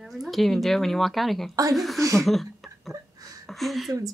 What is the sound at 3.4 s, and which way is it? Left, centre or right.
Speech, centre.